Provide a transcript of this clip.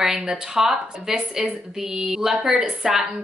Wearing the top. This is the leopard satin